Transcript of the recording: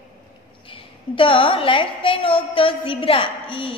The lifespan of the zebra.